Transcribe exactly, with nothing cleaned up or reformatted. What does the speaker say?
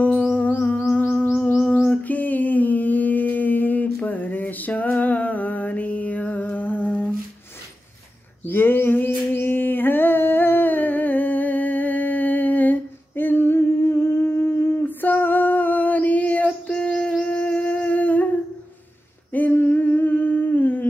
की परेशानियाँ, यही है इंसानियत। इन।